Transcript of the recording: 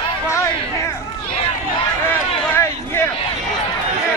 Войне! Войне!